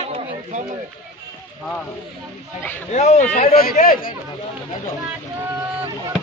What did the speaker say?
ଏ ଆଉ ସାଇଡ୍ ଟିକେ।